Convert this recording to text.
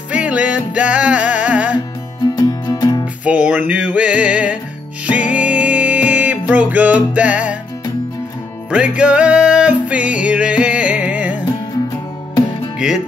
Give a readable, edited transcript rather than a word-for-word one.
Feeling die. Before I knew it, she broke up that breakup feeling. Get